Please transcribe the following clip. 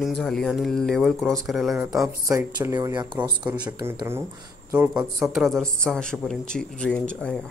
झाली आणि level cross करायला लागला तर अपसाईडच्या लेवल या क्रॉस करू शकते मित्रांनो. जवळपास 17,600पर्यंतची रेंज आहे.